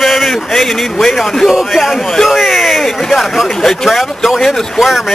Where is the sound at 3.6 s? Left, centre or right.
Centre.